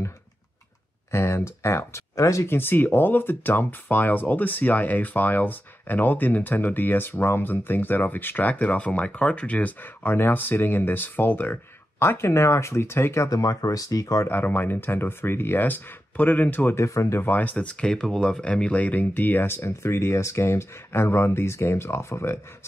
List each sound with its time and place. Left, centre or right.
1.1 s speech: left
2.1 s speech: left
2.4 s speech: left
13.3 s speech: left
14.2 s speech: left
16.7 s speech: left
17.2 s speech: left